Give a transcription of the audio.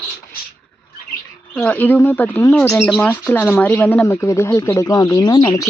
இதுவுமே பார்த்துட்டிங்கன்னா ஒரு 2 மாதத்தில் அந்த மாதிரி வந்து நமக்கு விதைகள் கிடைக்கும் அப்படின்னு நினச்சி.